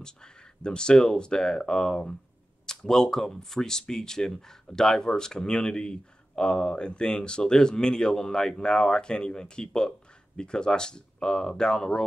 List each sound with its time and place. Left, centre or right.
0.0 s speech: left